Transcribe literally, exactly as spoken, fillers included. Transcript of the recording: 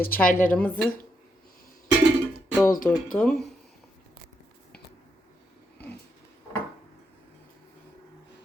Çaylarımızı doldurdum.